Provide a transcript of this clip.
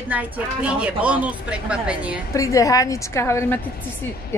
Objednajte, príde bonus, prekvapenie. Príde Hanička, hovorím, a ty si...